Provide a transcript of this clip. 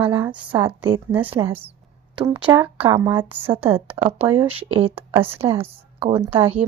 मला साथ देत नसल्यास, तुमच्या कामात सतत अपयश येत असल्यास, कोणताही.